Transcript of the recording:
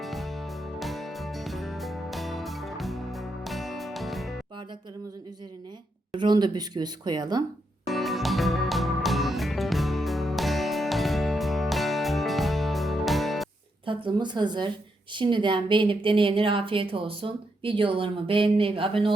Bardaklarımızın üzerine rondo bisküvisi koyalım. Tatlımız hazır. Şimdiden beğenip deneyenlere afiyet olsun. Videolarımı beğenmeyi ve abone